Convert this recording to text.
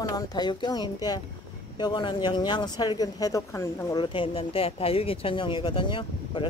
이거는 다육경인데 요거는 영양 살균 해독하는 걸로 되어 있는데 다육이 전용이거든요.